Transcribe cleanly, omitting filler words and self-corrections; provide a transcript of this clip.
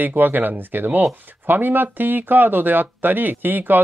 いくわけなんですけども、ファミマ T カードであったり、T カー